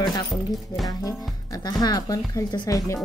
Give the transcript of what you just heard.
टाकून घेतलेला आहे. आता हा आपण खालच्या साईडने.